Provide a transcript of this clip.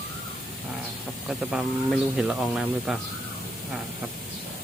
ครับก็จะมาไม่รู้เห็นละอองน้ำหรือเปล่า ครับ